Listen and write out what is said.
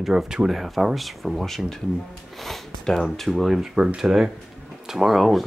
I drove 2.5 hours from Washington down to Williamsburg today. Tomorrow we're